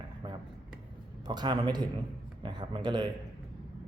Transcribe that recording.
นะครับพอค่ามันไม่ถึงนะครับ มันก็เลย